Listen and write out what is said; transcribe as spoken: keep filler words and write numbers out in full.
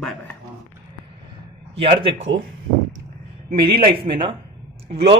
Bye bye. यार देखो, मेरी लाइफ में ना व्लॉग।